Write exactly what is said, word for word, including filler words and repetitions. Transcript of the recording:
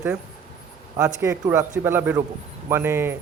আজকে একটু রাত্রিবেলা বেরোবো, মানে।